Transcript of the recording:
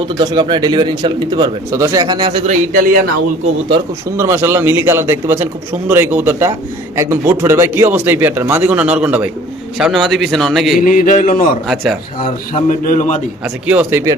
তো দর্শক আপনারা ডেলিভারি ইনশাআল্লাহ নিতে পারবেন। তো দর্শক এখানে আছে পুরো ইটালিয়ান আউল কবুতর, খুব সুন্দর মাশাআল্লাহ, মিলি কালার দেখতে পাচ্ছেন, খুব সুন্দর এই কবুতরটা, একদম বোট ঠোঁটের। ভাই কি অবস্থা এই পেয়ারটার? মাদি কোনটা নরকোনটা ভাই? সামনে মাদি পিছনে নর নাকি? এটা হইলো নর। আচ্ছা। আর সামনে হইলো মাদি। আচ্ছা কি অবস্থা এই?